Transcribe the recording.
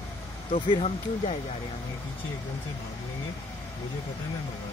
तो फिर हम क्यों जाए जा रहे हैं? पीछे एकदम से भाग लेंगे, मुझे पता है मैं भगा।